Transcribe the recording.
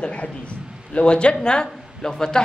الحديث. لو وجدنا، لو فتحنا.